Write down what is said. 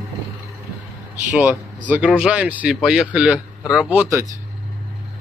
Что, загружаемся и поехали работать.